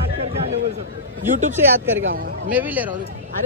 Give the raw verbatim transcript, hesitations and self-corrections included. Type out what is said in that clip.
YouTube से याद करके आऊंगा. मैं भी ले रहा हूँ. अरे.